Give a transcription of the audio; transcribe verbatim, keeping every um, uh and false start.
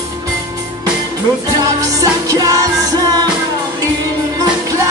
No dark sarcasm in the.